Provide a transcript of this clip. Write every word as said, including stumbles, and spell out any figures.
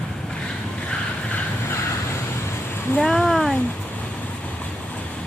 Глянь.